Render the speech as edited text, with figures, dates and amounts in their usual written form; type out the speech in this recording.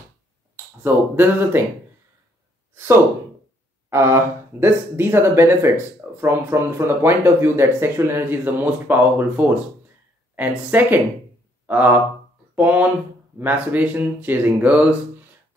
So this is the thing. So these are the benefits from the point of view that sexual energy is the most powerful force. And second, porn, masturbation, chasing girls,